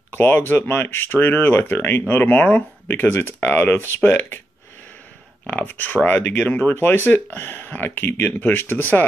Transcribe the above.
Clogs up my extruder like there ain't no tomorrow because it's out of spec. I've tried to get them to replace it. I keep getting pushed to the side.